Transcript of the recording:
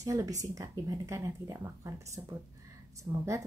Lebih singkat dibandingkan yang tidak melakukan tersebut. Semoga.